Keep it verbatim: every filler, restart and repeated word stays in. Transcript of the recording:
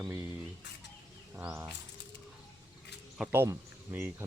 มี อ่า ข้าวต้มมีข